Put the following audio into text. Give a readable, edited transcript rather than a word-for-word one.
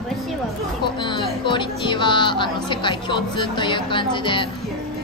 美味しいわ。クオリティは世界共通という感じで。